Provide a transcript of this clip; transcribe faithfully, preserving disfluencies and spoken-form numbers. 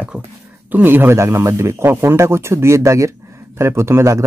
দেখো তুমি এইভাবে দাগ নাম্বার দেবে, কোনটা করছো দুইয়ের দাগের, তাহলে প্রথমে দাগ।